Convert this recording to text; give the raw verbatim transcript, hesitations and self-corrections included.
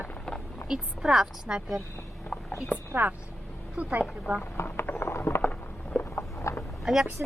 Idź sprawdź najpierw. Idź sprawdź. Tutaj chyba. A jak się